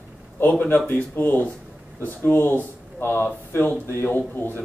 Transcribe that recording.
Opened up these pools, the schools filled the old pools in.